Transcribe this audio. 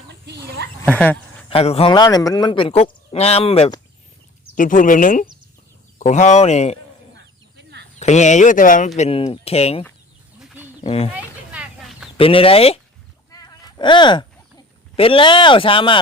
หากของเราเนี่ยมันเป็นกกงามแบบจุดพูนแบบนึง ของเฮานี่ ขะแยอยู่ แต่ว่ามันเป็นแข็ง เป็นได เออ เป็นแล้วสามารถ